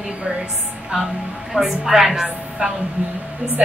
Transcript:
Universe or Pranav found me.